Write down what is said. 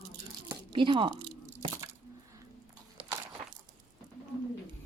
ปีเถาะ